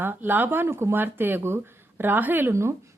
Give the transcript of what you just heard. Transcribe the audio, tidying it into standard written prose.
Laban కుమార్తెయగు రాహేలును.